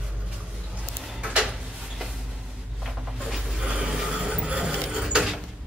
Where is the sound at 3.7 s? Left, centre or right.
Centre.